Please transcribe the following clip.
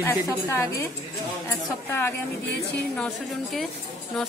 এক সপ্তাহ আগে আমি দিয়েছি 900 জনকে।